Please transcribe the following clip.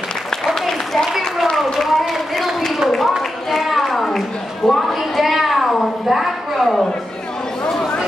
Okay, second row, go ahead, middle people, walking down, walking down, back row.